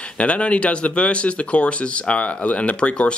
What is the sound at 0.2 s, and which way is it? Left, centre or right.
Speech, left.